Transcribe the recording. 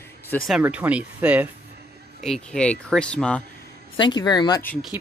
It's December 25th, aka Christmas. Thank you very much, and keep